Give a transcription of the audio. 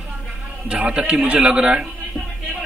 जहाँ तक कि मुझे लग रहा है।